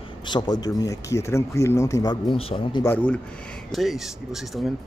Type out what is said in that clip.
O pessoal pode dormir aqui, é tranquilo, não tem bagunça, ó, não tem barulho. E vocês estão vendo.